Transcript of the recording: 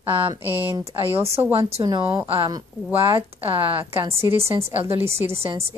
And I also want to know what can citizens, elderly citizens